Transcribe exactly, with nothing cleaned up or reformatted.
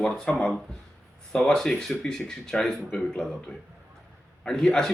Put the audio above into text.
वरचा माल सव्वाशे, एकशे तीस, एकशे चाळीस रुपये विकला जातोय आणि ही अशी.